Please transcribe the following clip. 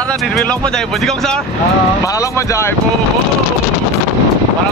Ada di lok ma jai po jikong sir. Bara lok ma jai po. Bara.